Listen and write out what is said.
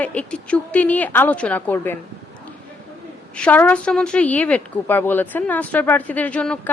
একটি চুক্তি নিয়ে আলোচনা করবেন। স্বরাষ্ট্রমন্ত্রী ইয়েভেট কুপার বলেছেন, আশ্রয় প্রার্থীদের জন্য।